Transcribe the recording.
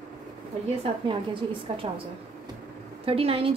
और ये साथ में आ गया जी इसका ट्राउज़र। 39 इंच।